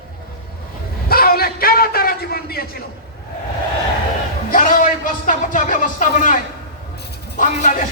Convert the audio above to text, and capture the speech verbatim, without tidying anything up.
তাহলে কেন তারা জীবন দিয়েছিল? যারা ওই বস্তা পচা ব্যবস্থাপনায় বাংলাদেশ।